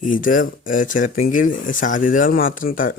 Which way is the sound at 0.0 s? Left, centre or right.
Left.